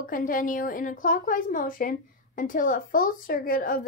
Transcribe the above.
Continue in a clockwise motion until a full circuit of